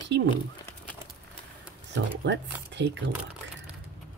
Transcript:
Temu. So let's take a look.